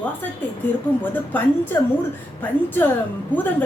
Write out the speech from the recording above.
தோஷத்தை தீர்க்கும் போது பஞ்ச பூதங்கள்.